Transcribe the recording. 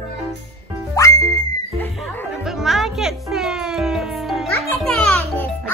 Supermarket sale. Supermarket sale.